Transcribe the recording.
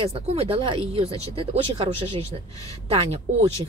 Знакомая дала ее, значит, это очень хорошая женщина, Таня, очень.